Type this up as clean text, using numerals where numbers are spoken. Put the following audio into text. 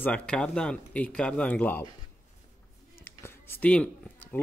Za kardan i kardan glavu. S tim.